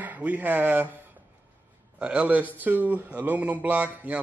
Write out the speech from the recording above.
We have a LS2 aluminum block, you know what I'm